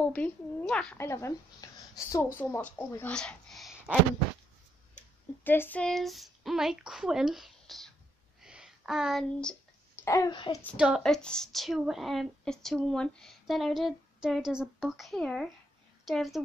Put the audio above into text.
Obi. Mwah, I love him so, so much. Oh my god. This is my quilt, and it's 2 in 1. Then I did there's a book here. They have the